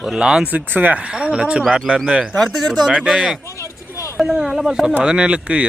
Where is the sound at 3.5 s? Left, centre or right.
Left.